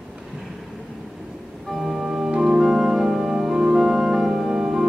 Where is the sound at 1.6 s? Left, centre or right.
Centre.